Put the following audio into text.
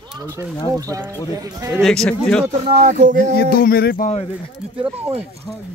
वही तो यहाँ घुस गया था। वो देख, ये देख सकते हो। खतरनाक हो गया। ये दो मेरे पाँव है, देख। ये तेरा पाँव है।